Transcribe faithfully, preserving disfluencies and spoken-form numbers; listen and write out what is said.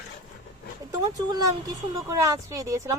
তোমার চুল না আমি কি সুন্দর করে আঁচড়িয়ে দিয়েছিলাম।